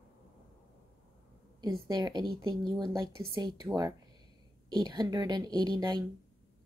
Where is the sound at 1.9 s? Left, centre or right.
Centre.